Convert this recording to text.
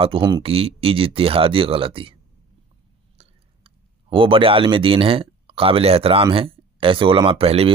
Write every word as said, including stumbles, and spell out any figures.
की इज्तिहादी गलती। वो बड़े आलिम दीन हैं, काबिल एहतराम हैं, ऐसे उलमा पहले भी।